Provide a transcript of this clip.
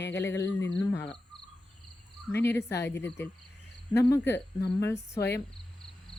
മേഖലകളിൽ നിന്നുമാകാം. അങ്ങനെയൊരു സാഹചര്യത്തിൽ നമുക്ക് നമ്മൾ സ്വയം.